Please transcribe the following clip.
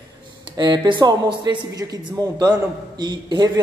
Pessoal, eu mostrei esse vídeo aqui desmontando e revelando.